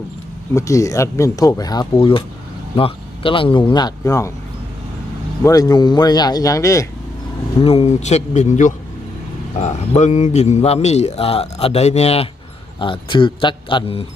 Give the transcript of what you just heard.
เมื่อกี้แอดมินโทรไปหาปู่อยู่เนาะ กำลังยุ่งยากพี่น้อง บ่ได้ยุ่งบ่ได้ยากอีหยังเด้ ยุ่งเช็คบิลอยู่ เบิ่งบิลว่ามีอันใดแน่ ถืกจักอัน